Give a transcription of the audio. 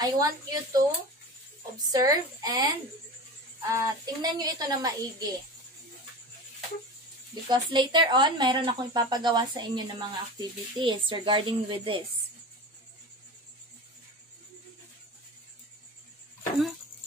I want you to observe and tingnan nyo ito na maigi. Because later on, mayroon akong ipapagawa sa inyo ng mga activities regarding with this.